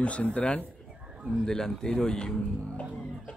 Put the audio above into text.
Un central, un delantero y un